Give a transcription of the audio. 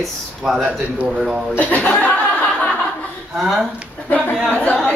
Wow, that didn't go over at all. Huh? Yeah.